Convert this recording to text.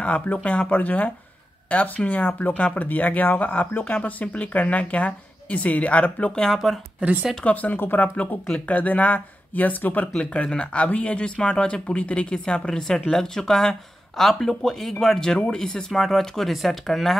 आप लोग को यहाँ पर जो है ऐप्स में आप लोग यहाँ पर दिया गया होगा। आप लोग को यहाँ पर सिंपली करना क्या है, इस एरिया आप लोग को यहाँ पर रिसेट के ऑप्शन के ऊपर आप लोग को क्लिक कर देना है, यस के ऊपर क्लिक कर देना। अभी ये जो स्मार्ट वॉच है पूरी तरीके से यहाँ पर रिसेट लग चुका है। आप लोग को एक बार जरूर इस स्मार्ट वॉच को रिसेट करना है।